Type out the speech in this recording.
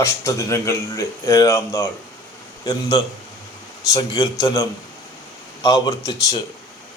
അഷ്ടദിനങ്ങളുടെ ഏഴാം നാൾ എന്ന് സങ്കീർത്തനം ആവർത്തിച്ച്.